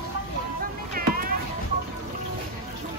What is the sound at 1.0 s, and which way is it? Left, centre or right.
Music, right.